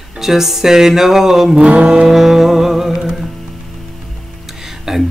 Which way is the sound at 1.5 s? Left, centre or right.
Right.